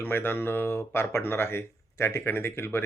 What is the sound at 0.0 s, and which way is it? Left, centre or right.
Speech, left.